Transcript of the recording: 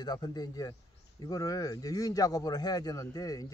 근데 이제 이거를 이제 유인 작업을 해야 되는데.